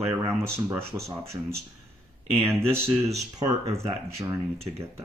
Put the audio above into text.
Play around with some brushless options. And this is part of that journey to get that.